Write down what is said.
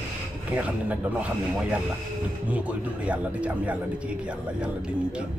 Ki nga xam ne nag danoo xam ne mooy Yàlla, ñu koy dund Yàlla, di ci am Yàlla, di ci yëg Yàlla, Yàlla dañu ci.